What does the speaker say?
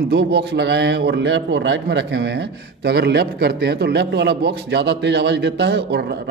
दो बॉक्स लगाए हैं और लेफ्ट और राइट में रखे हुए हैं, तो अगर लेफ्ट करते हैं तो लेफ्ट वाला बॉक्स ज़्यादा तेज़ आवाज़ देता है और